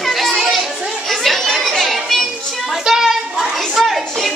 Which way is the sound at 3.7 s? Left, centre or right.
Centre.